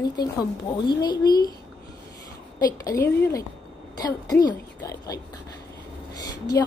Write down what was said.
Anything from Broly lately? Like, any of you, like, tell any of you guys, like, do you